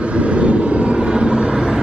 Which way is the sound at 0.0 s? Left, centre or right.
Right.